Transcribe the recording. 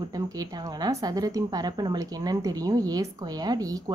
விட்டம் கேட்டாங்கன்னா சதுரத்தின் பரப்பு நம்மளுக்கு என்னன்னு தெரியும், ஏ ஸ்கொயர்ட் ஈக்குவல்.